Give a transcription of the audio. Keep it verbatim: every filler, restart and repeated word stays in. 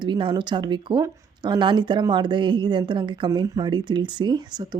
ನಾನು ಚಾರ್ವಿಕು. ನಾನು ಈ ಥರ ಮಾಡಿದೆ, ಹೇಗಿದೆ ಅಂತ ನನಗೆ ಕಮೆಂಟ್ ಮಾಡಿ ತಿಳಿಸಿ. ಸೊ.